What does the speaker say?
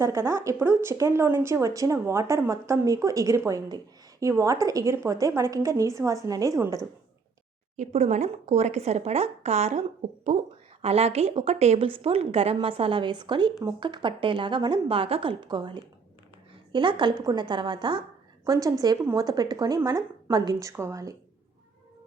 కదా, ఇప్పుడు చికెన్లో నుంచి వచ్చిన వాటర్ మొత్తం మీకు ఎగిరిపోయింది. ఈ వాటర్ ఎగిరిపోతే మనకి ఇంకా నీసు వాసన అనేది ఉండదు. ఇప్పుడు మనం కూరకి సరిపడా కారం, ఉప్పు, అలాగే ఒక టేబుల్ స్పూన్ గరం మసాలా వేసుకొని ముక్కకు పట్టేలాగా మనం బాగా కలుపుకోవాలి. ఇలా కలుపుకున్న తర్వాత కొంచెం సేపు మూత పెట్టుకొని మనం మగ్గించుకోవాలి.